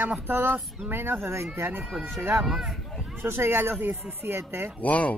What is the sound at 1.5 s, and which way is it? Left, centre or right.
Speech, right.